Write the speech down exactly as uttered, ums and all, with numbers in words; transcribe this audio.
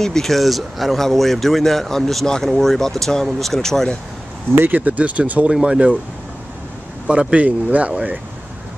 Because I don't have a way of doing that. I'm just not gonna worry about the time. I'm just gonna try to make it the distance holding my note. Bada bing, that way.